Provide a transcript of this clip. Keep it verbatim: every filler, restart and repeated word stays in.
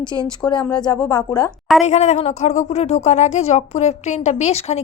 Change করে আমরা যাব বাঁকুড়া। আর এখানে দেখো না, খড়গপুরে ঢোকার আগে জকপুরের ট্রেনটা বেশ খানিক।